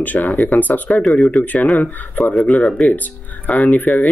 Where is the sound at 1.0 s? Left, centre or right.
Centre.